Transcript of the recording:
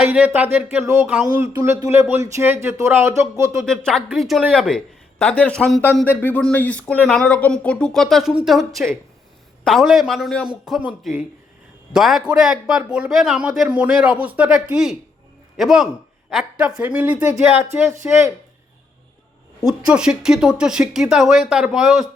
বাইরে তাদেরকে লোক আঙুল তুলে তুলে বলছে যে তোরা অযোগ্য, তোদের চাকরি চলে যাবে। তাদের সন্তানদের বিভিন্ন স্কুলে নানা রকম কটু কথা শুনতে হচ্ছে। তাহলে মাননীয় মুখ্যমন্ত্রী দয়া করে একবার বলবেন আমাদের মনের অবস্থাটা কি? এবং একটা ফ্যামিলিতে যে আছে সে উচ্চশিক্ষিত উচ্চশিক্ষিতা হয়ে তার বয়স